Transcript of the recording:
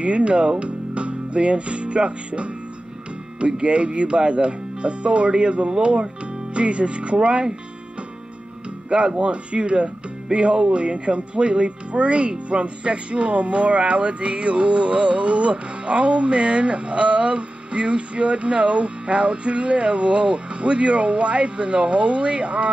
You know the instructions we gave you by the authority of the Lord Jesus Christ. God wants you to be holy and completely free from sexual immorality. Oh, all men of you should know how to live with your wife in the holy